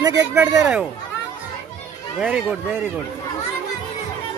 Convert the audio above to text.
कितने की एक प्लेट दे रहे हो? Very good, very good.